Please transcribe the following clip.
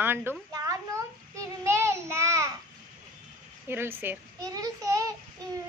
யாண்டும் யாண்டும் இருமே இல்ல. இருள் சேர். இருள் சேர்.